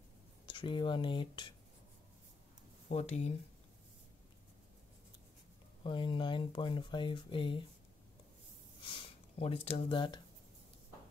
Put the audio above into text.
318 14.9.5a. What is tell that?